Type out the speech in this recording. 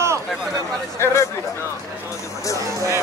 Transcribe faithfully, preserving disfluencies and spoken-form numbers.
Es réplica.